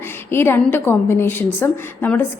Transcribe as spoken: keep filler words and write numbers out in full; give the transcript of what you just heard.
ഈ രണ്ട് കോമ്പിനേഷൻസും നമ്മുടെ.